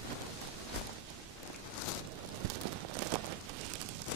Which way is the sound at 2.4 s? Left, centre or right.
Right.